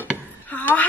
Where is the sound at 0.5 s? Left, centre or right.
Centre.